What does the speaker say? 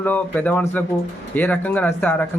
పెద్ద మనుషులకు ఏ రకంగా నచ్చితే ఆ రకంగా.